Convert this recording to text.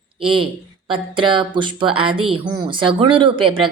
એ પત્ર, પુષ્પ આદિ હું સગુણ રૂપે.